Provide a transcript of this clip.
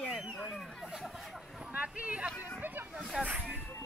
Mati, a tu jest wyciąg narciarski.